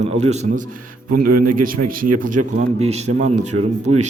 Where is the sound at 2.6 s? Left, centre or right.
Right.